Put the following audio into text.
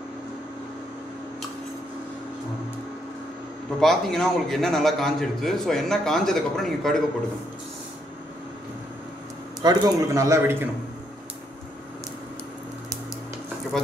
இப்போ பார்த்தீங்கன்னா உங்களுக்கு எண்ணெய் நல்லா காஞ்சிடுது. ஸோ எண்ணெய் காஞ்சதுக்கப்புறம் நீங்கள் கடுகு போட்டுக்கணும். கடுகு உங்களுக்கு நல்லா வெடிக்கணும். இப்போ.